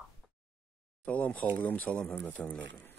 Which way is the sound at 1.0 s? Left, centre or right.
Left.